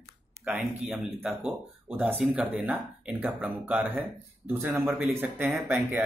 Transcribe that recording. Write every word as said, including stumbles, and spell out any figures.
Kine की अम्लता को उदासीन कर देना इनका प्रमुख कार्य है। दूसरे नंबर पे लिख सकते हैं पैंक्रियाटिक।